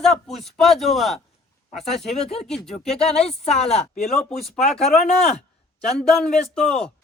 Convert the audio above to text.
પુષ્પા જોવા. પાછા સેવે કર કે ઝુકેગા નહીં સાલા. પેલો પુષ્પા ખરો ને, ચંદન વેચતો.